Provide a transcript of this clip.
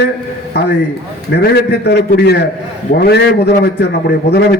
அதை நிறைவேற்றி தரக்கூடிய ஒரே முதலமைச்சர் நம்முடைய முதலமைச்சர்.